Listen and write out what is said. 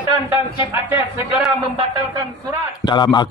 Dan Dankim Aceh segera membatalkan surat. Dalam